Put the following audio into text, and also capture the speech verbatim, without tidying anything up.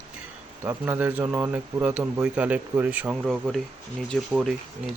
তো আপনাদের জন্য অনেক পুরাতন বই কালেক্ট করি, সংগ্রহ করি, নিজে পড়ি, নিজে।